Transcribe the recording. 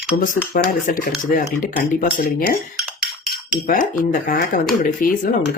ரொம்ப சூப்பராக ரிசல்ட் கிடச்சிது அப்படின்ட்டு கண்டிப்பாக சொல்லுவீங்க. இப்போ இந்த பேக்கை வந்து என்னுடைய ஃபேஸில் நான் உங்களுக்கு